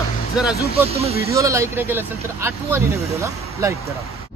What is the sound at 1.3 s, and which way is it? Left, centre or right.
Speech, centre.